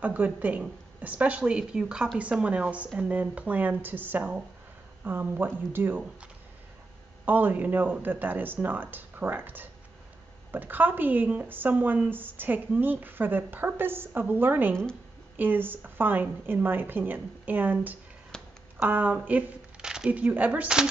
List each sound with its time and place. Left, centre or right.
0.0 s a woman's voice: right
7.2 s a woman's voice: right
18.3 s a sound: centre
18.8 s a woman's voice: right
19.8 s a sound: centre
20.1 s a woman's voice: right